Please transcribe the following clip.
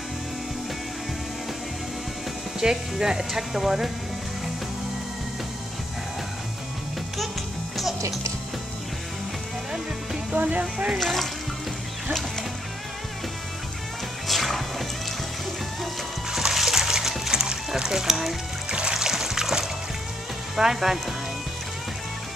Jake, you're going to attack the water? Kick, kick. Kick. And under to keep going down further. Okay, fine. Fine, fine, fine.